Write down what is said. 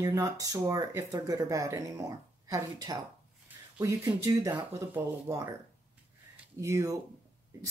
You're not sure if they're good or bad anymore. How do you tell? Well, you can do that with a bowl of water. You